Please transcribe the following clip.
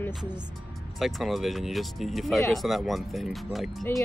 This is It's like tunnel vision. You focus on that one thing. Like, And you